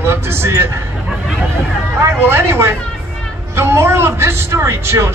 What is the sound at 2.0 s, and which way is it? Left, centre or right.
A man's voice, right.